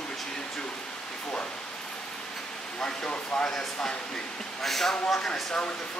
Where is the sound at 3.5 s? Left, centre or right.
Centre.